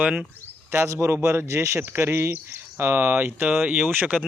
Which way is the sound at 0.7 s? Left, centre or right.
Right.